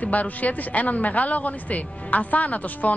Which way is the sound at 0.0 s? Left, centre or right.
Left.